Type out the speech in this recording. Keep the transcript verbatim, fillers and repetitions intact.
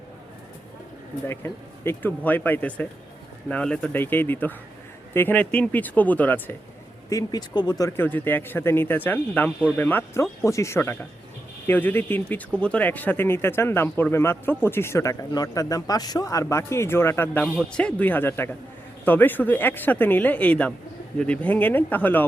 দেখেন একটু ভয় পাইতেছে, না হলে তো ডেকেই দিত। তো এখানে তিন পিচ কবুতর আছে। তিন পিচ কবুতর কেউ যদি একসাথে নিতে চান দাম পড়বে মাত্র পঁচিশশো টাকা। কেউ যদি তিন পিচ কবুতর একসাথে নিতে চান দাম পড়বে মাত্র পঁচিশশো টাকা। নটটার দাম পাঁচশো আর বাকি এই জোড়াটার দাম হচ্ছে দুই হাজার টাকা। তবে শুধু একসাথে নিলে এই দাম, যদি ভেঙে নেন তাহলে।